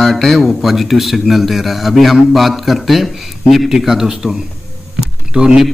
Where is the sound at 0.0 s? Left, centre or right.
Centre.